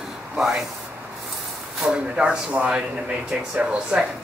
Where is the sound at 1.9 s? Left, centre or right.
Centre.